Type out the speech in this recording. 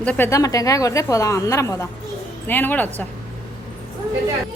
పెద్దమ్మ టెంకాయ కొడితే పోదాం, అందరం పోదాం. నేను కూడా వచ్చా.